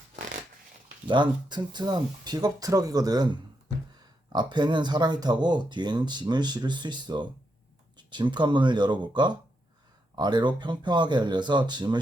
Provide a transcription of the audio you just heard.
난 튼튼한 픽업 트럭이거든. 앞에는 사람이 타고 뒤에는 짐을 실을 수 있어. 짐칸 문을 열어볼까? 아래로 평평하게 열려서 짐을